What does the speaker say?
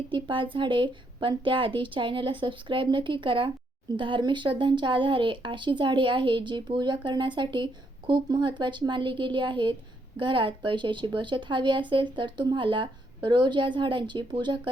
ती 5 झाडे, पण त्याआधी चॅनलला सबस्क्राईब नक्की करा. धार्मिक श्रद्धांच्या आधारे अशी झाडे आहेत जी पूजा करण्यासाठी खूप महत्त्वाची मानली गेली आहेत. घरात पैशाची बचत हवी असेल तर तुम्हाला रोज या झाडांची पूजा.